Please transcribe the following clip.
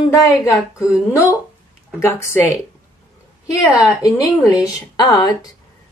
大学の学生。Here in English, at.